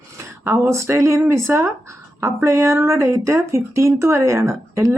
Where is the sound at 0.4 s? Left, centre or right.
Right.